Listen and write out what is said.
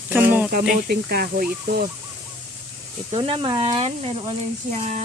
Kamote. So, kamuting kahoy ito. Ito naman, meron din siya.